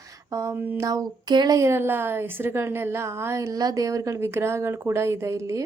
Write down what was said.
ನಾವು ಕೇಳೇ ಇರಲ್ಲ ಹೆಸರುಗಳನ್ನೆಲ್ಲ, ಆ ಎಲ್ಲ ದೇವರುಗಳ ವಿಗ್ರಹಗಳು ಕೂಡ ಇದೆ ಇಲ್ಲಿ.